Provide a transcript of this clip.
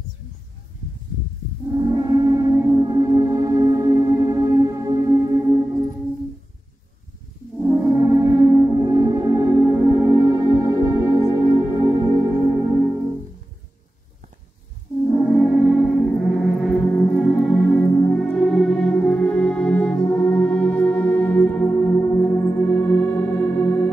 Suisse.